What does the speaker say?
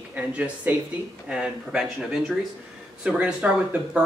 And just safety and prevention of injuries. So we're going to start with the burn.